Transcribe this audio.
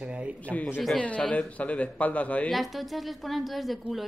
Se ve ahí. Sí, Sí, sí que se ve. sale de espaldas ahí. Las tochas les ponen todas de culo.